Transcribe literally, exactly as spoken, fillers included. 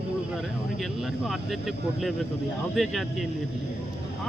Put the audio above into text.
ಉಳಿದಾರೆ, ಅವರಿಗೆಲ್ಲರಿಗೂ ಆದ್ಯತೆ ಕೊಡಲೇಬೇಕು. ಅದು ಯಾವುದೇ ಜಾತಿಯಲ್ಲಿ ಇರಲಿ.